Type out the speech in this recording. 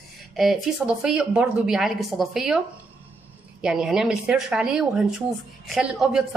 في صدفيه برضو بيعالج الصدفيه. يعني هنعمل search عليه وهنشوف خل الأبيض.